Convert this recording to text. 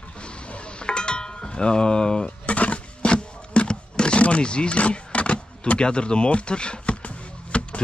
This one is easy to gather the mortar.